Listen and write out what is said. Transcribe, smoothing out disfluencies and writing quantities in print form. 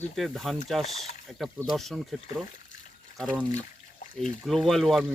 ধান চাষ একটা প্রদর্শন ক্ষেত্র, কারণ এই গ্লোবাল ওয়ার্মিং।